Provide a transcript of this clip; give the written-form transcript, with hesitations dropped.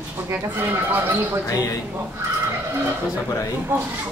Porque acá se ve mejor, vení, Pochi. Ahí, ahí. Pasa por ahí.